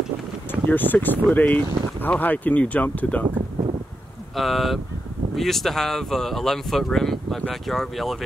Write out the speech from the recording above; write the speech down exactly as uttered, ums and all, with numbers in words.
You're six foot eight. How high can you jump to dunk? Uh, we used to have a eleven foot rim in my backyard. We elevated.